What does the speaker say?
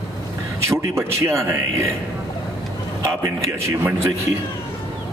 छोटी बच्चियां हैं ये, आप इनकी अचीवमेंट देखिए।